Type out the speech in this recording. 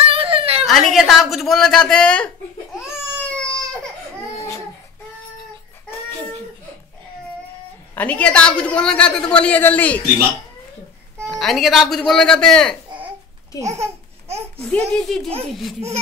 अनिकेत आप कुछ बोलना चाहते हैं? अनिकेत आप कुछ बोलना चाहते हैं तो बोलिए जल्दी। अनिकेत आप कुछ बोलना चाहते हैं? दी।